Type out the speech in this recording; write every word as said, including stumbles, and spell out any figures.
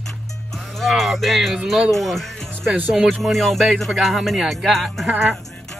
Oh, dang, there's another one. Spent so much money on baits, I forgot how many I got.